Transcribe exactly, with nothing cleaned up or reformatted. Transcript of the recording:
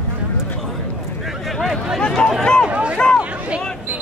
Let's go, go, go!